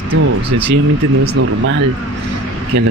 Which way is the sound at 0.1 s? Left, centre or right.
Right.